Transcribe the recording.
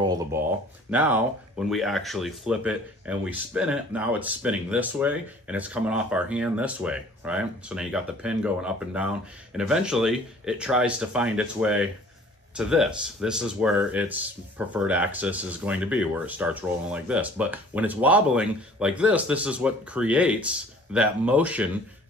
Roll the ball. Now, when we actually flip it and we spin it, now it's spinning this way and it's coming off our hand this way, right? So now you got the pin going up and down, and eventually it tries to find its way to this. This is where its preferred axis is going to be, where it starts rolling like this. But when it's wobbling like this, this is what creates that motion.